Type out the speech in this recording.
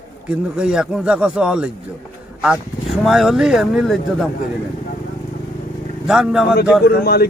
কিন্তু এখন যা কাছে অলেজ্য, আর সময় হলেই এমনি ন্যায্য দাম করে নেন। জানবে আমার দরকার। মালিক।